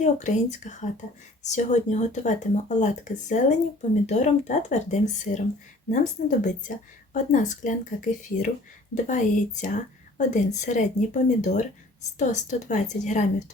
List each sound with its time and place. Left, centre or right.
0.0 s a woman's voice: left